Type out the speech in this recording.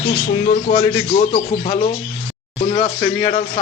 খুব সুন্দর কোয়ালিটি, গ্রোথও খুব ভালো। বন্ধুরা, সেমি অ্যাডাল্ট।